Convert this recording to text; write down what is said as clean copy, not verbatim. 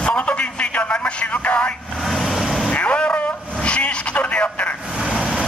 その時については何も静かい、いわゆる紳士気取りでやってる。